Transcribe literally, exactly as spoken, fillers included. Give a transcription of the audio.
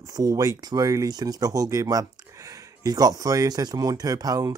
four weeks really since the Hull game where he's got three assists and won two penalties.